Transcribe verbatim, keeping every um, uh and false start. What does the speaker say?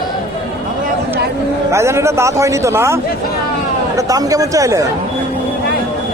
ভাইজান, এটা দাঁত হয়নি তো না? এটা দাম কেমন চাইলে?